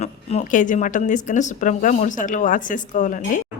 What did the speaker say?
KG mutton తీసుకుని శుభ్రంగా 3 సార్లు వాష్ చేసుకోవాలండి.